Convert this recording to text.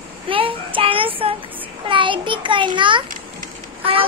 मेरे channel subscribe भी करना। और।